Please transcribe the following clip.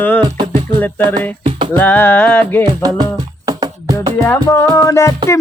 দেখলে তারে লাগে ভালো। যদি এমন একটি।